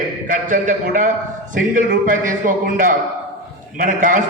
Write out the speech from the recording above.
ఖర్చు అంతా కూడా సింగిల్ రూపాయి తీసుకోకుండా మన.